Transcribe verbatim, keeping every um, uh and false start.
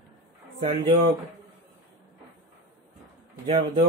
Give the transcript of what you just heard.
संयोग जब दो।